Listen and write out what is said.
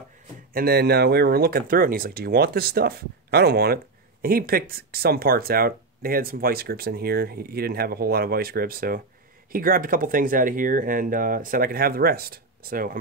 And then we were looking through it, and he's like, do you want this stuff? I don't want it. And he picked some parts out. They had some vice grips in here. He didn't have a whole lot of vice grips, so he grabbed a couple things out of here and said I could have the rest. So I'm